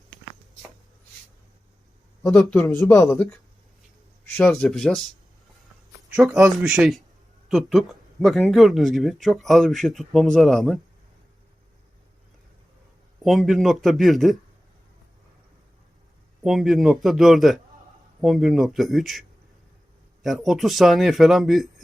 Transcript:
Adaptörümüzü bağladık. Şarj yapacağız. Çok az bir şey tuttuk. Bakın, gördüğünüz gibi çok az bir şey tutmamıza rağmen 11.1'di. 11.4'e, 11.3, yani 30 saniye falan bir.